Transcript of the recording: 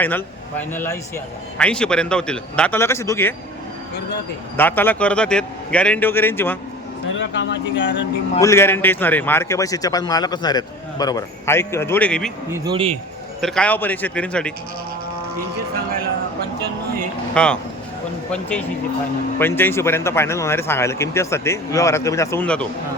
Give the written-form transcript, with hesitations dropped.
Final? Final 80,000. 80 पर्यंत होतील. दाताला कसे दोघे? करतात. दाताला करदात आहेत. गॅरंटी वगैरे यांची मग? सर्व कामाची गॅरंटी. फुल गॅरंटी असणार आहे. मार्के पैशाच्या पण मालक असणार आहेत. बरोबर. हा एक जोड आहे का बी? ही जोडी. तर काय ऑफर आहे शेतकऱ्यांसाठी? त्यांचे सांगायला 95 आहे. पण 85चे फायनल. 85 पर्यंत फायनल होणारे सांगायला किमती असतात ते. व्यवहारात कमी जास्त होऊन जातो.